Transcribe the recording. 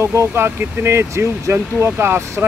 लोगों का, कितने जीव जंतुओं का आश्रय।